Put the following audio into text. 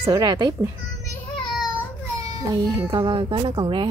Sữa ra tiếp nè. Đây hiện coi coi có nó còn ra.